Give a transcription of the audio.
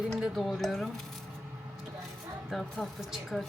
Elimde doğruyorum. Daha tahta çıkar.